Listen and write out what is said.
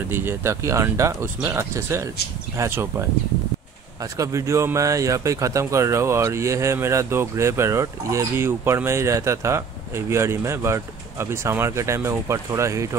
दीजिए ताकि अंडा उसमें अच्छे से हैच हो पाए। आज का वीडियो मैं यहाँ पे ही ख़त्म कर रहा हूँ। और ये है मेरा दो ग्रे पैरोट, ये भी ऊपर में ही रहता था एवियरी में, बट अभी समर के टाइम में ऊपर थोड़ा हीट हो।